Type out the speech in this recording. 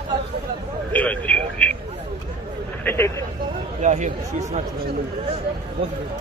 Yeah, here, she's not. Both of them.